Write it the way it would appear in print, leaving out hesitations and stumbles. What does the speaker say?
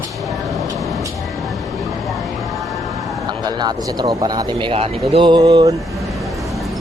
Tanggal natin si tropa natin mekaniko doon.